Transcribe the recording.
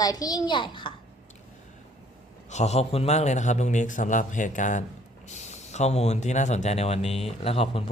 ที่ยิ่งใหญ่ค่ะ ขอขอบคุณมากเลยนะครับลุงนิกสำหรับเหตุการณ์ ข้อมูลที่น่าสนใจในวันนี้ และขอบคุณ